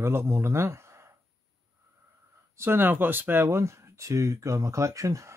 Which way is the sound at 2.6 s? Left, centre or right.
Right.